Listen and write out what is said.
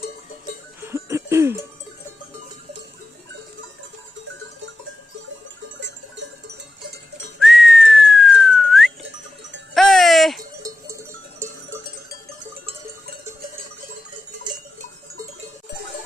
Hey.